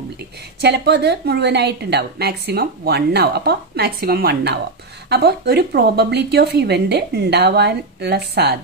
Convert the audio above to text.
ചിലപ്പോൾ അത് മുഴുവനായിട്ടുണ്ടാവും, മാക്സിമം 1 ആവും. അപ്പോൾ മാക്സിമം 1 ആവാം. അപ്പോൾ ഒരു probability of event ഉണ്ടാവാനുള്ള സാധ്യത.